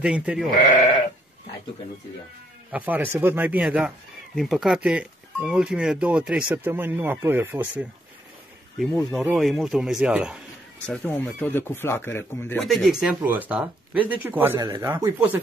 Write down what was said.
De interior. Hai tu că nu ți-l iau. Afară se văd mai bine, dar din păcate în ultimele 2-3 săptămâni nu apoi a fost. E mult noroi, e multă umezeală. Să arătăm o metodă cu flacără, cum îndreaptă. Uite de exemplu ăsta, vezi, deci coarnele, da? Ui, poți să